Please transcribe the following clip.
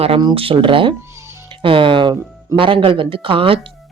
மரம் சொல்கிற மரங்கள் வந்து.